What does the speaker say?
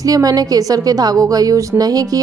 इसलिए मैंने केसर के धागों का यूज नहीं किया।